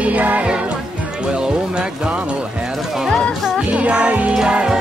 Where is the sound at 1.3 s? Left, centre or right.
Right.